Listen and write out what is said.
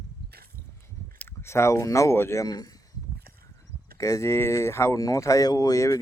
સાવ નવો જ એમ કે જે હાવ ન થાય એવું એવી.